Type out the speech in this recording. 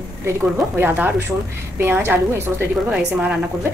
Ready করবো, ওই আদা রসুন পেঁয়াজ আলু এই সমস্ত রেডি করবো, এসে মা রান্না করবে।